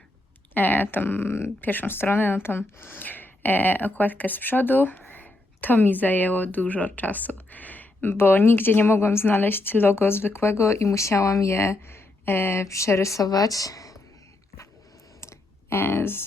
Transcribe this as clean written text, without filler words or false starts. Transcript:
Tą pierwszą stronę, no tą okładkę z przodu. To mi zajęło dużo czasu, bo nigdzie nie mogłam znaleźć logo zwykłego i musiałam je przerysować z